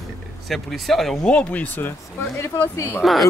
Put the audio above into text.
Você é policial? É um roubo isso, né? Ele falou assim... Mas